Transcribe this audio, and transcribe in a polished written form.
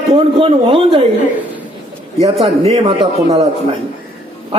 कोण कोण वाहून जाईल याचा नेम आता कोणालाच नाही.